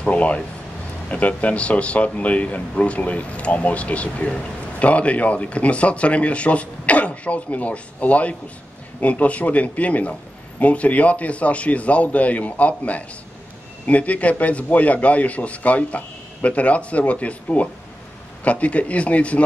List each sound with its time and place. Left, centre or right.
0.0 s speech: left